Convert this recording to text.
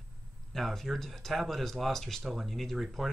Now, if your tablet is lost or stolen, you need to report